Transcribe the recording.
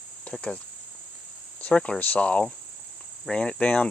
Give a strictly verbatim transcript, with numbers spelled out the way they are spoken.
Took a circular saw, ran it down.